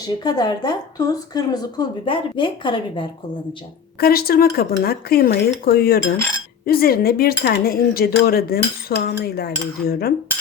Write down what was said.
Kadar da tuz, kırmızı pul biber ve karabiber kullanacağım. Karıştırma kabına kıymayı koyuyorum. Üzerine bir tane ince doğradığım soğanı ilave ediyorum.